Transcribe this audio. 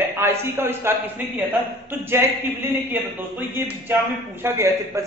IC का आविष्कार किसने किया था? तो जैक किवली ने किया था दोस्तों। ये एग्जाम में पूछा गया है।